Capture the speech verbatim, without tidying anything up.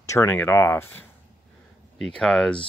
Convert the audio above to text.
turning it off, because